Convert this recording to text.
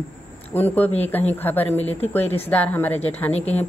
उनको भी कहीं खबर मिली थी, कोई रिश्तेदार हमारे जेठानी के हैं।